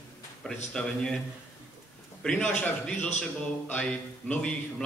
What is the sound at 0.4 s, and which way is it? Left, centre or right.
Speech, centre.